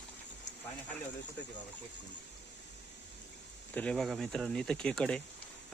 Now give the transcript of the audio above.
पाणी खाल्ल्यावर सुटायचे बाबा खेकडे. तर हे बघा मित्रांनो, इथं खेकड आहे.